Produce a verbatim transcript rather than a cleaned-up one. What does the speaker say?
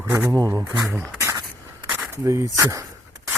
Україномовного каналу. Дивіться.